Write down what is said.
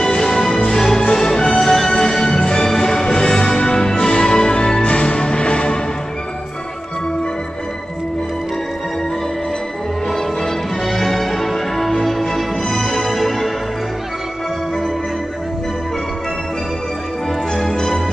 (no speech)